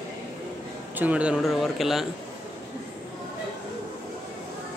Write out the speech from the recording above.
ಚಂದ ಮಾಡಿದಾರೆ ನೋಡ್ರಿ ವರ್ಕ್ ಎಲ್ಲ.